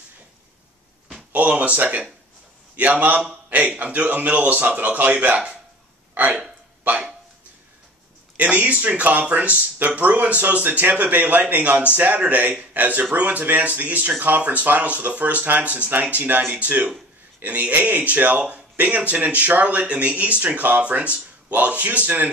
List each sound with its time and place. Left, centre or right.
1.3 s speech: right
6.8 s a sound: right
8.4 s speech: right
16.5 s speech: right